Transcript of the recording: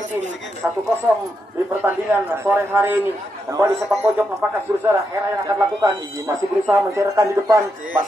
1-0 di pertandingan sore hari ini. Kembali sepak pojok nampaknya saudara Hera yang akan lakukan, masih berusaha mencari rekan di depan.